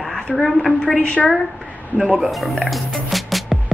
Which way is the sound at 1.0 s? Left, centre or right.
Left.